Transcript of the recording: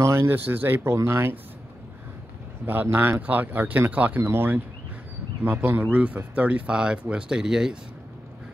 Morning, this is April 9th, about 9 o'clock or 10 o'clock in the morning. I'm up on the roof of 35 West 88th.